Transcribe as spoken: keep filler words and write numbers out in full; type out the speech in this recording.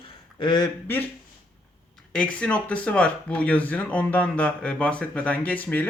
Ee, bir eksi noktası var bu yazıcının. Ondan da e, bahsetmeden geçmeyelim.